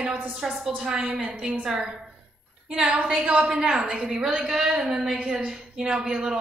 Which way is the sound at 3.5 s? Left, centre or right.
Centre.